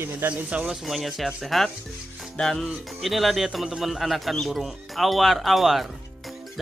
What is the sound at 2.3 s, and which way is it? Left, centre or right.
Music, centre.